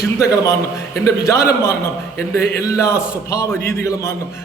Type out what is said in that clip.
ചിന്തകൾ മാറണം, എന്റെ വിചാരം മാറണം, എന്റെ എല്ലാ സ്വഭാവ രീതികളും മാറണം.